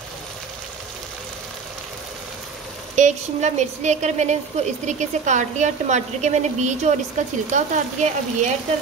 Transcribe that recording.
एक शिमला मिर्च लेकर मैंने उसको इस तरीके से काट लिया। टमाटर के मैंने बीज और इसका छिलका उतार दिया, अब ये ऐड कर।